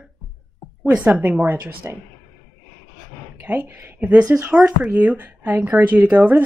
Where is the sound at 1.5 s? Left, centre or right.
Right.